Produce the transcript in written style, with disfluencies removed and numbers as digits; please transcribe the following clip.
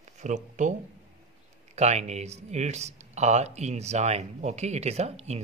Fructokinase, it's a enzyme. Okay, it is a